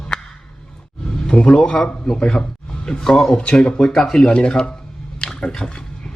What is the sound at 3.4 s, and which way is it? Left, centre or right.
Speech, left.